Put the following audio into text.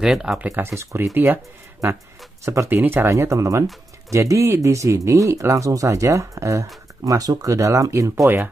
Aplikasi security ya. Nah, seperti ini caranya teman-teman. Jadi di sini langsung saja masuk ke dalam info ya.